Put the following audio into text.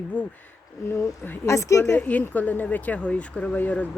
Був, ну, А інколи не витягуєш, корова я.